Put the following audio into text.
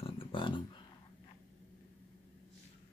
At the bottom.